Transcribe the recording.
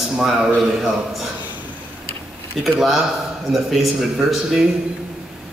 Smile really helped. He could laugh in the face of adversity.